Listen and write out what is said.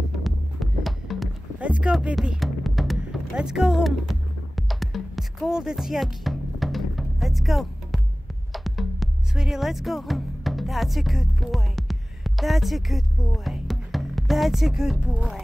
Let's go, baby. Let's go home. It's cold, it's yucky. Let's go. Sweetie, let's go home. That's a good boy. That's a good boy. That's a good boy.